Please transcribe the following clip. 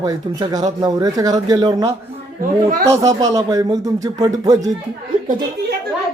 पाहिजे तुमच्या घरात, नवऱ्याच्या घरात गेल्यावर ना मोठा साप आला पाहिजे, मग तुमची फटफजिती.